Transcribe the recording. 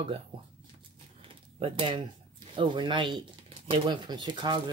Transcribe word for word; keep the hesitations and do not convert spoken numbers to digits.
But then overnight, it went from Chicago.